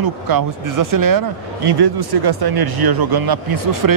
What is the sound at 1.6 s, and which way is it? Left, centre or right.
Speech, right.